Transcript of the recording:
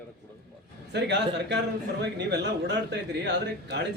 ಕೂಡ ಮಾಡ್ತೀವಿ. ಸರ್, ಈಗ ಸರ್ಕಾರದ ಪರವಾಗಿ ನೀವೆಲ್ಲ ಓಡಾಡ್ತಾ ಇದ್ರಿ, ಆದ್ರೆ ಕಾಳಜಿ.